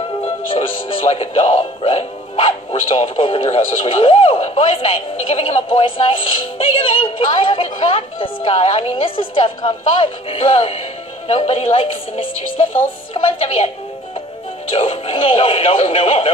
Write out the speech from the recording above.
So it's like a dog, right? We're still on for poker at your house this week. Woo! Boys' night. You giving him a boys' night? I have to crack this guy. I mean, this is DEFCON 5. Blow. Nobody likes a Mr. Sniffles. Come on, Steffi. It's over, man. No, no, no, no.